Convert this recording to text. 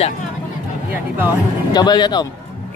Iya, di bawah. Coba lihat, Om.